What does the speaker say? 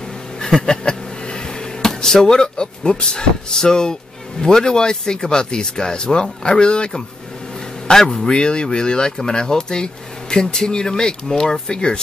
So what? Oh, whoops. So what do I think about these guys? Well, I really like them. I really, really like them, and I hope they continue to make more figures.